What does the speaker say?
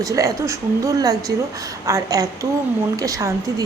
এত সুন্দর লাগছিল আর এত মনকে শান্তি।